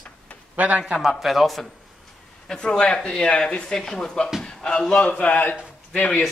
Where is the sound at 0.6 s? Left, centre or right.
Right.